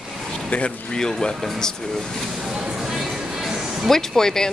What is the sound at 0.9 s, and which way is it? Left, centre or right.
Speech, centre.